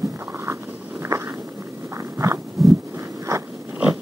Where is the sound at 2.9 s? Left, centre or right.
Right.